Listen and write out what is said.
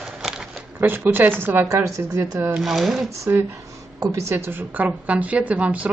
Короче, получается, если вы окажетесь где-то на улице, купите эту же коробку конфет, и вам